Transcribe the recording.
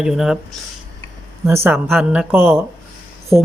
อยู่นะครับ นะ3,000นะก็ คุ้ม